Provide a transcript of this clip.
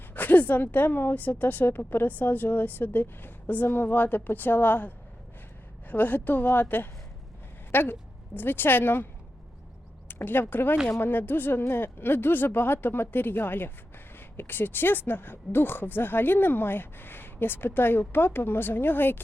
Хризантема, ось те, що я попересаджувала сюди, зимувати, почала вегетувати. Так, звичайно, для вкривання в мене не дуже багато матеріалів. Якщо чесно, дух взагалі немає. Я спитаю у папи, може, в нього якісь.